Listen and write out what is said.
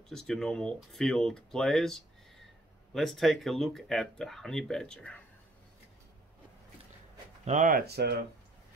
Just your normal field players. Let's take a look at the Honeybadger. Alright, so